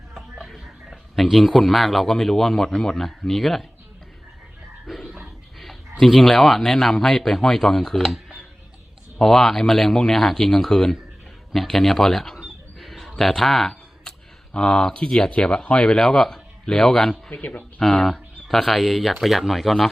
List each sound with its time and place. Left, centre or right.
0.1 s speech: centre
4.9 s a sound: centre
6.0 s speech: centre
8.0 s music: centre
9.1 s a man's voice: centre
12.8 s a sound: centre
14.5 s a man's voice: centre
17.3 s speech: left
18.0 s speech: centre